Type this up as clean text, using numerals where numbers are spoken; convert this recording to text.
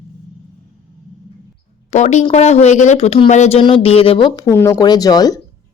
Potting করা হয়ে গেলে প্রথমবারের জন্য দিয়ে দেব পূর্ণ করে জল।